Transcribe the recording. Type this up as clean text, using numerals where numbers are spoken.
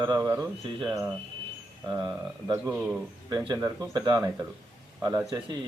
రావు గారు దగ్గు ప్రేమచందర్కు పెద్దనాన్న అవుతాడు. వాళ్ళు వచ్చేసి.